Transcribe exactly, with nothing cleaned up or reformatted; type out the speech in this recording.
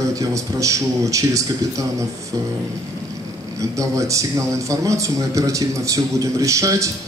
Я вас прошу через капитанов давать сигнал, информацию, мы оперативно все будем решать.